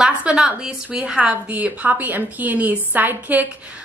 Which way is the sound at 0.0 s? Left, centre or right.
Centre.